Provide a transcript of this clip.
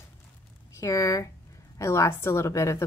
Here, I lost a little bit of the